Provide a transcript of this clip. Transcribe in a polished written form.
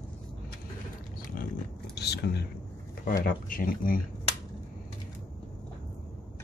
So I'm just going to pry it up gently.